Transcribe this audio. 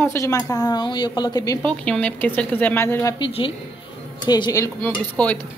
Gosta de macarrão e eu coloquei bem pouquinho, né? Porque se ele quiser mais, ele vai pedir. Porque ele comeu biscoito.